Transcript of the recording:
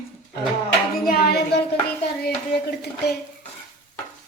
ഇത് ഞാനെന്താ ഈ കറിവേപ്പിലൊക്കെ എടുത്തിട്ട്.